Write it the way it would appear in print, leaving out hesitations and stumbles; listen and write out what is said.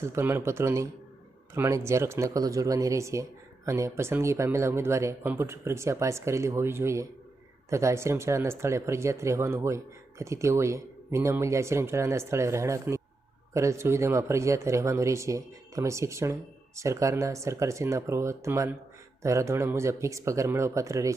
પ્રમાણપત્રોની પ્રમાણિત ઝેરોક્ષ નકલો જોડવાની રહેશે અને પસંદગી પામેલા ઉમેદવારે કોમ્પ્યુટર પરીક્ષા પાસ કરેલી હોવી જોઈએ તથા આશ્રમ શાળાના સ્થળે ફરજિયાત રહેવાનું હોય, તેથી તેઓએ વિનામૂલ્યે આશ્રમ શાળાના સ્થળે રહેણાંકની કરેલ સુવિધામાં ફરજિયાત રહેવાનું રહેશે. તેમજ શિક્ષણ સરકારના સરકારશ્રીના પ્રવર્તમાન ધારાધોરણો મુજબ ફિક્સ પગાર મળવાપાત્ર રહેશે.